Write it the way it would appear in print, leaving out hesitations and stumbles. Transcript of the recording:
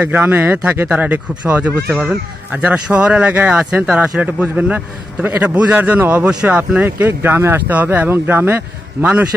গ্রামে থাকে তারা এটা খুব সহজে বুঝতে পারবেন, আর যারা শহর এলাকায় আছেন তারা আসলে এটা বুঝবেন না। তবে এটা বোঝার জন্য অবশ্যই আপনাকে গ্রামে আসতে হবে এবং গ্রামে মানুষের।